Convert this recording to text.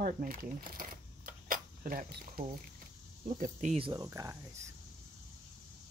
Card making. So that was cool. Look at these little guys.